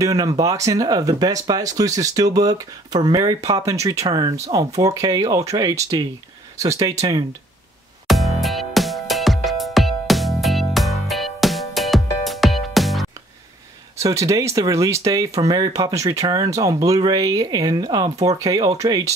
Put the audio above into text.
Do an unboxing of the Best Buy exclusive steelbook for Mary Poppins Returns on 4K UltraHD. So stay tuned. So today's the release day for Mary Poppins Returns on Blu-ray and 4K Ultra HD.